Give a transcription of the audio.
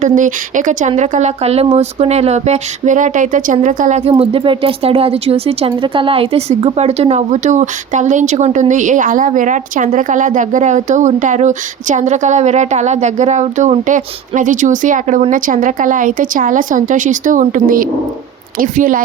ఇక చంద్రకళ కళ్ళు మూసుకునే లోపే విరాట్ అయితే చంద్రకళకి ముద్దు పెట్టేస్తాడు. అది చూసి చంద్రకళ అయితే సిగ్గుపడుతూ నవ్వుతూ తలదించుకుంటుంది. అలా విరాట్ చంద్రకళ దగ్గర అవుతూ ఉంటారు. చంద్రకళ విరాట్ అలా దగ్గర అవుతూ ఉంటే అది చూసి అక్కడ ఉన్న చంద్రకళ అయితే చాలా సంతోషిస్తూ ఉంటుంది. If you like.